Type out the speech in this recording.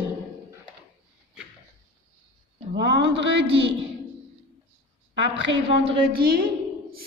Vendredi. Après vendredi,